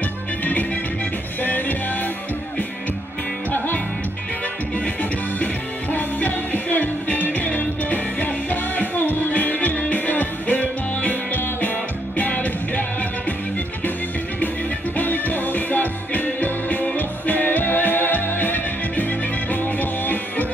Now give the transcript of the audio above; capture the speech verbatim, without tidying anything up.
Sería, ajá, aquel sentimiento que hasta con el viento de maldad acariciar. Hay cosas que yo no sé cómo.